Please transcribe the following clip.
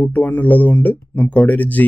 √1 ഉള്ളത് കൊണ്ട് നമുക്കവിടെ ഒരു ജെ.